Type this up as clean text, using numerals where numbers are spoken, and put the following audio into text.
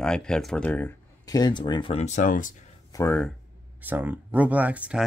iPad for their kids or even for themselves for some Roblox time.